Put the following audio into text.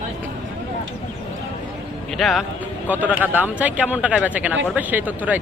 এটা কত টাকা দাম চাই, কেমন টাকায় বেচা কেনা করবে সেই তথ্যটাই।